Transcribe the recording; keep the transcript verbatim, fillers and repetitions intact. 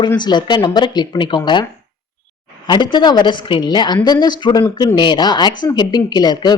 ஸ்டூடெண்ட்ஸில் இருக்க நம்பரை கிளிக் பண்ணிக்கோங்க. அடுத்ததாக வர ஸ்க்ரீனில் அந்தந்த ஸ்டூடெண்ட்க்கு நேராக ஆக்ஷன் ஹெட்டிங் கீழே இருக்க.